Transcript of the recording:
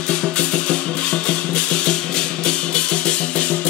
(no speech)